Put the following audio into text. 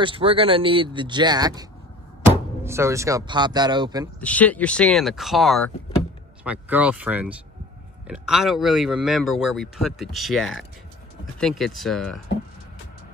First, we're gonna need the jack. So we're just gonna pop that open. The shit you're seeing in the car is my girlfriend's, and I don't really remember where we put the jack. I think it's